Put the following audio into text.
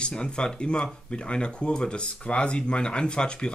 Anfahrt immer mit einer Kurve, das ist quasi meine Anfahrtspirale.